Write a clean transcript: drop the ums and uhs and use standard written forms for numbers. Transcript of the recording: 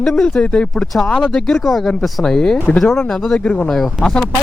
Wind mills అయితే ఇప్పుడు చాలా దగ్గరకు కనిపిస్తున్నాయి. ఇటు చూడండి ఎంత దగ్గరకు ఉన్నాయో. అసలు.